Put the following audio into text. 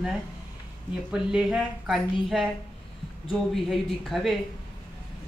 ये पल्ले है, कानी है, जो भी है, ये दिखा वे।